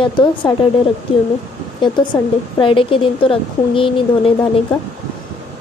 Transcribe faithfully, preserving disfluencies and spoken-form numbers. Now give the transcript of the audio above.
या तो सैटरडे रखती हूँ मैं, या तो संडे। फ्राइडे के दिन तो रखूँगी ही नहीं धोने धाने का।